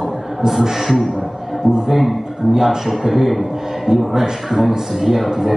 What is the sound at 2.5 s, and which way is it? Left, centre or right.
Speech, centre.